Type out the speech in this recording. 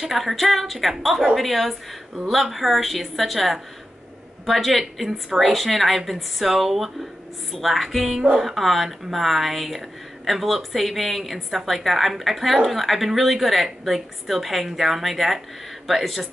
Check out her channel, check out all her videos. Love her. She is such a budget inspiration. I have been so slacking on my envelope saving and stuff like that. I plan on doing, I've been really good at like still paying down my debt, but it's just